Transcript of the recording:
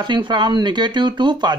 Passing from negative to positive.